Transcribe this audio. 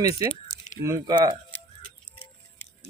इसे मुंह का।